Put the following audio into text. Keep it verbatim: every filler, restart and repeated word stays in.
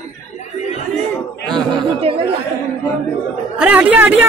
अरे हटिया हटिया।